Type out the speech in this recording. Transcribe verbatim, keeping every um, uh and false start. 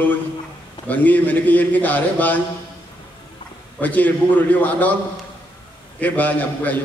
Ba ngi mene ke yen ke kare ba ko che buro liu adol ke ba nya bu.